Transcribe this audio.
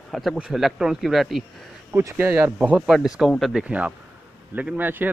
अच्छा, कुछ इलेक्ट्रॉनिक्स की वैरायटी, कुछ क्या यार बहुत पर डिस्काउंट है, देखें आप, लेकिन मैं शेयर।